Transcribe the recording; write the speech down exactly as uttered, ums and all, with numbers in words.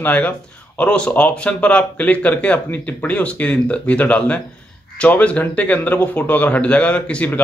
आएगा और उस ऑप्शन पर आप क्लिक करके अपनी टिप्पणी उसके भीतर डाल दें। चौबीस घंटे के अंदर वो फोटो अगर हट जाएगा, अगर किसी प्रकार।